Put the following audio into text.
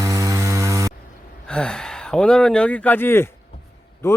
오늘은 여기까지.